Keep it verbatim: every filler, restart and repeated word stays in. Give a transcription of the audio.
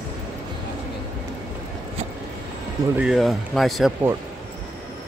Really uh, nice airport.